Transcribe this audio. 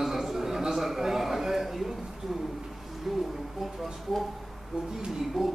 Another I used to do bone transport routinely, bone.